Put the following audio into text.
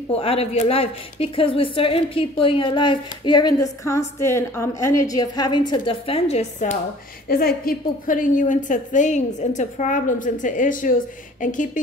Out of your life, because with certain people in your life, you're in this constant energy of having to defend yourself. It's like people putting you into things, into problems, into issues, and keeping